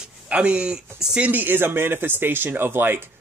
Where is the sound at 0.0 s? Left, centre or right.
Centre.